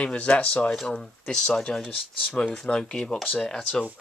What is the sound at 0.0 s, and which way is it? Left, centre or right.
Speech, left.